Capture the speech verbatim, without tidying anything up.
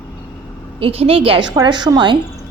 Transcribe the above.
এখানে গ্যাস ভরার সময়।